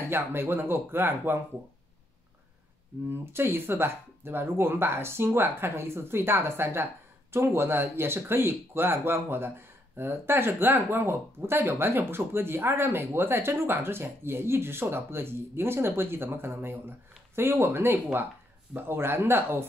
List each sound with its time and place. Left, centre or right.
0.1 s speech: right
3.1 s speech: right